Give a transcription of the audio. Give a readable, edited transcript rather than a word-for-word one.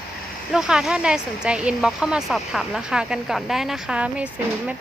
ลูกค้าท่านใดสนใจ inbox เข้ามาสอบถามราคากันก่อนได้นะคะ ไม่ซื้อไม่